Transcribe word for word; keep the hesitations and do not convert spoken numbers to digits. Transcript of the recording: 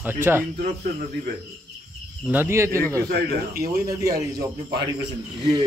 अच्छा। तीन तरफ से नदी बह नदी है तीनों तरफ। एक ही साइड है। ये वही नदी आ रही है जो अपनी पहाड़ी पे से निकली। ये।